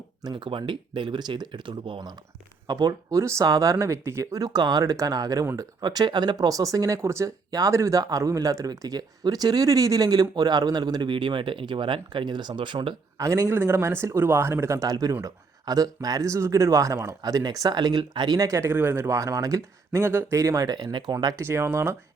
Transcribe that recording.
നിങ്ങൾക്ക് വണ്ടി ഡെലിവറി ചെയ്ത് എടുത്തുകൊണ്ട് പോകാവുന്നതാണ്. അപ്പോൾ ഒരു സാധാരണ വ്യക്തിക്ക് ഒരു കാർ എടുക്കാൻ ആഗ്രഹമുണ്ട്, പക്ഷേ അതിന്റെ പ്രോസസ്സിങ്ങിനെ കുറിച്ച് യാതൊരുവിധ അറിവുമില്ലാത്തൊരു വ്യക്തിക്ക് ഒരു ചെറിയൊരു രീതിയിലെങ്കിലും ഒരു അറിവ് നൽകുന്നൊരു വീഡിയോ ആയിട്ട് എനിക്ക് വരാൻ കഴിഞ്ഞതിൽ സന്തോഷമുണ്ട്. അങ്ങനെയെങ്കിൽ നിങ്ങളുടെ മനസ്സിൽ ഒരു വാഹനം എടുക്കാൻ താല്പര്യമുണ്ടോ? അത് മാരുതി സുസുക്കിയുടെ ഒരു വാഹനമാണോ? അത് നെക്സ അല്ലെങ്കിൽ അരീന കാറ്റഗറി വരുന്ന ഒരു വാഹനമാണെങ്കിൽ നിങ്ങൾക്ക് ധൈര്യമായിട്ട് എന്നെ കോൺടാക്റ്റ് ചെയ്യാവുന്നതാണ്.